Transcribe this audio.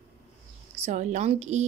So long E.